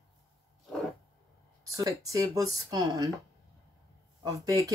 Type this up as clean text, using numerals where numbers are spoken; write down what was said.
To a tablespoon of baking.